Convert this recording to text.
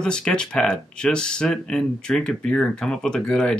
With a sketch pad, just sit and drink a beer and come up with a good idea.